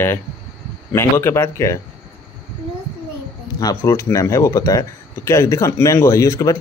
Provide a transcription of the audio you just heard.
है? मैंगो के बाद क्या है? हाँ, फ्रूट नेम है वो पता है। तो क्या दिखा, मैंगो है ये, उसके बाद।